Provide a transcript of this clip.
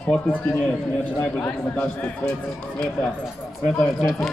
Sportistkinje, inače najbolje rukometašice sveta, Svetlane Cecić.